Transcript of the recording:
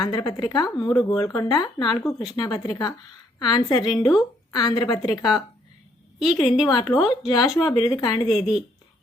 Andhra Patrika, 3 Golconda, 4 Krishna Patrika. Answer 2 Andhra Patrika. ఈ క్రింది వాటిలో జాషువా బిరుదు కానిదేది?